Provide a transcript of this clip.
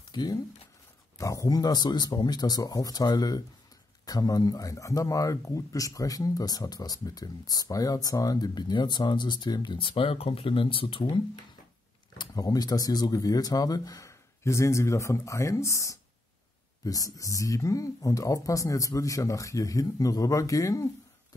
Gehen. Warum das so ist, warum ich das so aufteile, kann man ein andermal gut besprechen. Das hat was mit dem Zweierzahlen, dem Binärzahlensystem, dem Zweierkomplement zu tun. Warum ich das hier so gewählt habe. Hier sehen Sie wieder von 1 bis 7. Und aufpassen, jetzt würde ich ja nach hier hinten rüber gehen.